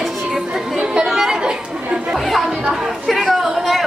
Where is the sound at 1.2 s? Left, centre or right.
Centre.